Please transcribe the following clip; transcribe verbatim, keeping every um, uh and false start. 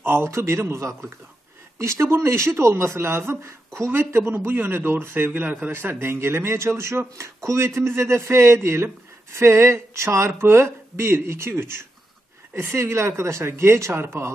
altı birim uzaklıkta. İşte bunun eşit olması lazım. Kuvvet de bunu bu yöne doğru sevgili arkadaşlar dengelemeye çalışıyor. Kuvvetimize de F diyelim. F çarpı bir, iki, üç. E sevgili arkadaşlar G çarpı altı.